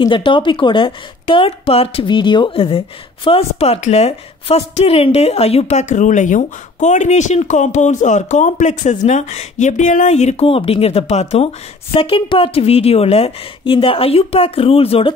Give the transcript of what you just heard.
இந்த டாப்பிக்கோட third part video இது. First பார்ட்டில் ஃபஸ்ட்டு ரெண்டு ஐயூபேக் ரூலையும் coordination compounds R காம்ப்ளெக்ஸஸ்னால் எப்படியெல்லாம் இருக்கும் அப்படிங்கிறத பார்த்தோம். செகண்ட் பார்ட் வீடியோவில் இந்த ஐயூபேக் ரூல்ஸோட